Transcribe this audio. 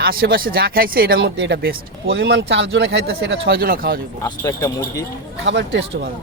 আশেপাশে যা খাইছে এটার মধ্যে এটা বেস্ট। পরিমাণ চারজনে খাইতেছে, এটা ছয় জনে খাওয়া যাবে। আস্ত একটা মুরগি। খাবার টেস্টও ভালো।